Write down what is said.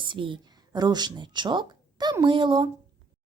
Свій рушничок та мило.